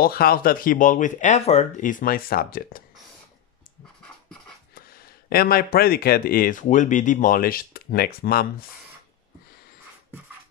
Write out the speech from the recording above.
House that he bought with effort is my subject. And my predicate is will be demolished next month.